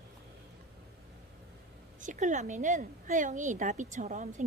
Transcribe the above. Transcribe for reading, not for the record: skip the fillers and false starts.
시클라멘은 화형이 나비처럼